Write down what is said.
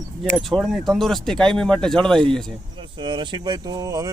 જે છોડની તંદુરસ્તી કાયમી માટે જળવાઈ રહે છે. રસિકભાઈ, તો હવે.